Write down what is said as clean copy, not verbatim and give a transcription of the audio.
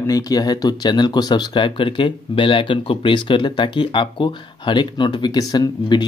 नहीं किया है तो चैनल को सब्सक्राइब करके बेल आइकन को प्रेस कर ले ताकि आपको हर एक नोटिफिकेशन वीडियो।